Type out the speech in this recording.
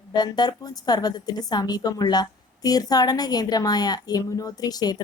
ബന്ദർപൂഞ്ച് പർവ്വതത്തിന് സമീപമുള്ള തീർത്ഥാടന കേന്ദ്രമായ യമുനോത്രി ക്ഷേത്രം.